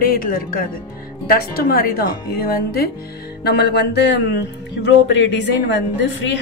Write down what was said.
இதில் இருக்காது, டஸ்ட் மாதிரி தான். இது வந்து நம்மளுக்கு வந்து இவ்வளோ பெரிய டிசைன் வந்து ஃப்ரீ.